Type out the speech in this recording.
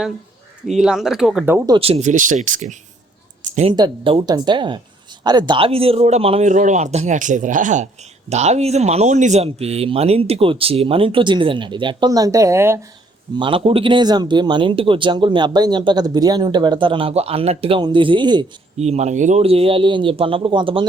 వీళ్ళందరికీ ఒక డౌట్ వచ్చింది ఫిలిస్టైట్స్కి. ఏంట డౌట్ అంటే, అరే దావీదు ఎర్రోడా మనం ఎర్రోడా అర్థం కావట్లేదురా. దావీదు మనోడిని చంపి మన ఇంటికి వచ్చి మన ఇంట్లో తిండి తిన్నాడు. ఇది ఎట్టుందంటే మన కొడుకునే చంపి మన ఇంటికి వచ్చి అంకుల్ మీ అబ్బాయిని చంపా కదా బిర్యానీ ఉంటే పెడతారా నాకు అన్నట్టుగా ఉంది ఇది. ఈ మనం ఏదో ఒకటి చేయాలి అని చెప్పి అన్నప్పుడు కొంతమంది.